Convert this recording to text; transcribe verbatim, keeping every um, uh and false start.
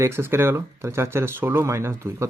X x কেটে গেল, তাহলে চার চারে ষোলো মাইনাস দুই কত?